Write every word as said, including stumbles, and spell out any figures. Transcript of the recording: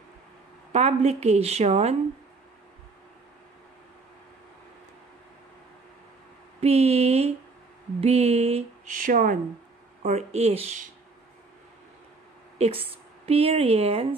Publication, P, B, tion or ish. Experience.